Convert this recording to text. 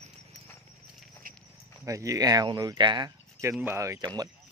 Đây, dưới ao nuôi cá, trên bờ trồng mít.